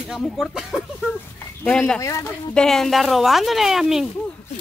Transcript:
Sigamos cortando. Dejen de andar robándole, Yasmín.